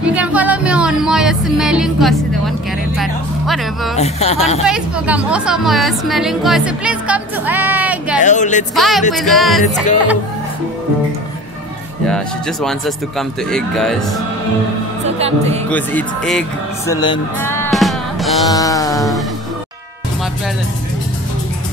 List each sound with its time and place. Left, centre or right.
0.0 s music: centre
3.0 s a woman's voice: centre
3.9 s speech: centre
4.6 s a woman's voice: centre
8.2 s speech: centre
8.7 s a woman's voice: centre
12.1 s a woman's voice: centre
15.1 s a woman's voice: centre
15.7 s speech: centre